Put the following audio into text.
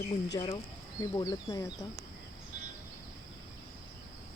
गुंजारव, मी बोलत नाही आता.